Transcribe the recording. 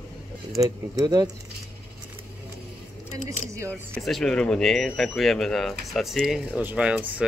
Let me do that. And this is yours. Jesteśmy w Rumunii, tankujemy na stacji, używając